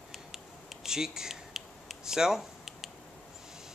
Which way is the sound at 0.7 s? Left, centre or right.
Centre.